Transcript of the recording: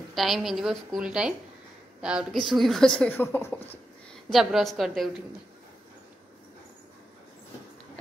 Time ହେଇଯିବ school time. ଆଉ ଟିକେ ଶୋଇବ ଶୋଇବ। ଯା, ବ୍ରସ୍ କରିଦେ ଉଠିକି।